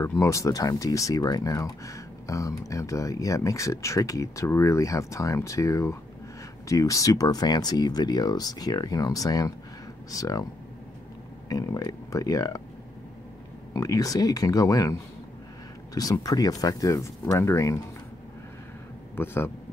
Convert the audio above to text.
Most of the time DC right now. Yeah, it makes it tricky to really have time to do super fancy videos here, you know what I'm saying? So anyway, but yeah, you see you can go in and do some pretty effective rendering with a